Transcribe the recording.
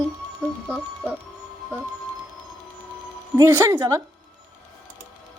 Gülsenize lan.